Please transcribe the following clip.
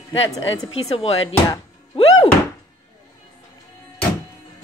It's a piece of wood, yeah. Woo!